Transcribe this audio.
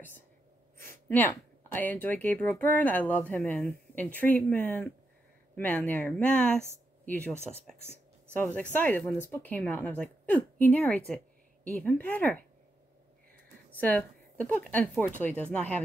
Now, I enjoy Gabriel Byrne. I love him in In Treatment, The Man in the Iron Mask, Usual Suspects. So I was excited when this book came out, and I was like, ooh, he narrates it. Even better. So the book, unfortunately, does not have